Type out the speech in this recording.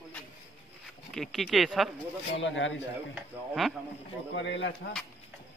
के के छ? तल झारिसक्यो। हँ? यो करेला छ।